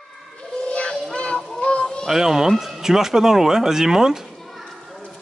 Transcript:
Allez, on monte. Tu marches pas dans l'eau, hein? Vas-y, monte.